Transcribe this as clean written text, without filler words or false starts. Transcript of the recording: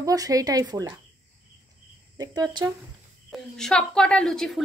সেইটাই ফোলা, দেখতে পাচ্ছ? সব কটা লুচি ফুল।